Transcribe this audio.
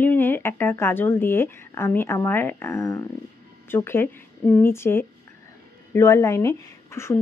একটা কাজল দিয়ে আমি আমার চোখের নিচে লোয়ার লাইনে খুব সুন্দর।